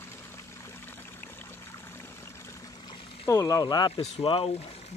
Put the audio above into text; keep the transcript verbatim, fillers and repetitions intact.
Olá, olá pessoal.